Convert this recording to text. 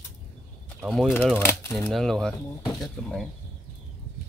Bỏ muối vô đó luôn hả? Nêm đó luôn hả? Muối chết cho mẹ.